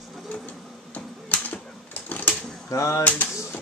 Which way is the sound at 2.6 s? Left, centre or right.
Left.